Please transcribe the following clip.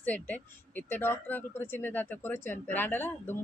ಎಡ್ಡೆ. ಇತ್ತೆ ಡಾಕ್ಟರ್ ನಕುಲು ಪೂರ ಚಿನ್ನೆದಾತ್ರೆ ಕೊರೊಚಿ ಪನ್ಪೆರ್ ಆಂಡಲ.